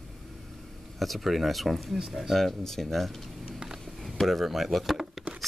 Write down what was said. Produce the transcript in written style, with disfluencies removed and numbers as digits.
That's a pretty nice one. That's nice. I haven't seen that. Whatever it might look like.